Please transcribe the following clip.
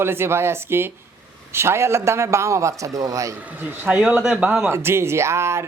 বলেছি ভাই আজকে শাহিওয়ালার দামে বাহামা বাচ্চা দেবো ভাই। জি, শাহিওয়ালাতে বাহামা। জি জি, আর।